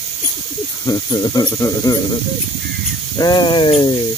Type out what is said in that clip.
Hey.